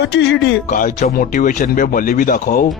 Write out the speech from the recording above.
शिडी. कायच्या मोटिवेशन बे, मले बी दाखव.